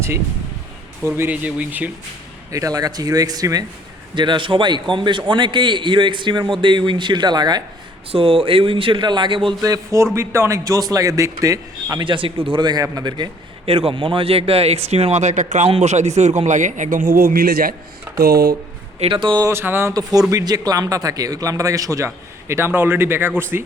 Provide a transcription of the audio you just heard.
Four বির এই যে উইংশিল্ড, এটা লাগাচ্ছি হিরো এক্সট্রিমে, যেটা সবাই কম বেশ অনেকেই হিরো এক্সট্রিমের মধ্যে এই উইংশিল্ডটা লাগায়। সো এই উইংশিল্ডটা লাগে বলতে ফোর বিটটা অনেক জোস লাগে দেখতে। আমি জাস্ট একটু ধরে দেখাই আপনাদেরকে, এরকম মনে হয় যে একটা এক্সট্রিমের মাথায় একটা ক্রাউন বসায় দিছে, ওরকম লাগে, একদম হুবহু মিলে যায়। তো এটা তো সাধারণত ফোর বিট যে ক্লামটা থাকে, ওই ক্লামটা থাকে সোজা, এটা আমরা অলরেডি ব্যাকা করছি।